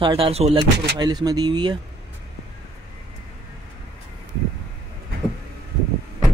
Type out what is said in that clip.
60 R 16 की profile इसमें दी हुई है।